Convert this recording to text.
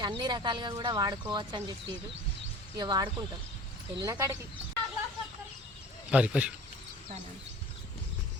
అన్ని రకాలుగా కూడా వాడుకోవచ్చు అని చెప్పారు. ఇక వాడుకుంటాం వెళ్ళిన కాడికి. పరి పరి.